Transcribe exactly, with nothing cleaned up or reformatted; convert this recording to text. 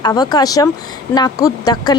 అవకాశం నాకు దక్క.